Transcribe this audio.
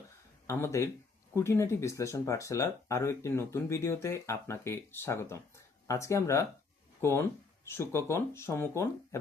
আমাদের খুঁটিনাটি বিশ্লেষণ পাঠশালার আরও একটি নতুন ভিডিওতে আপনাকে স্বাগতম। আজকে আমরা কোণ, সূক্ষ্মকোণ, সমকোণ।